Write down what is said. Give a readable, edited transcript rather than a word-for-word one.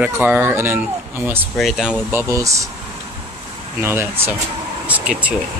The car, and then I'm gonna spray it down with bubbles and all that. So let's get to it.